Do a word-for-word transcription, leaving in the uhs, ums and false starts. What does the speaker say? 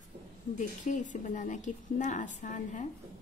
देखिए इसे बनाना कितना आसान है।